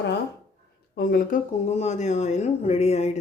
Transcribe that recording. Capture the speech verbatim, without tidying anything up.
உங்களுக்கு Kumkumadi oil ready ஆகிடுது.